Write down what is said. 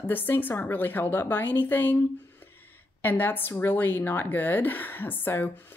The sinks aren't really held up by anything, and that's really not good. So